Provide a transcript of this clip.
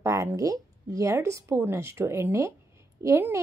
ಪ್ಯಾನ್ಗೆ 2 ಸ್ಪೂನಷ್ಟು ಎಣ್ಣೆ.